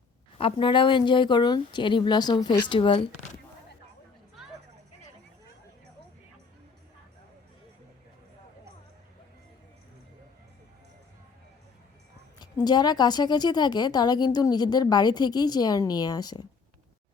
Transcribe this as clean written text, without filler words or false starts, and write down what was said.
আপনারাও এনজয় করুন cherry blossom festival. যারা কাছাকাছি থাকে তারা কিন্তু নিজেদের বাড়ি থেকেই চেয়ার নিয়ে আসে।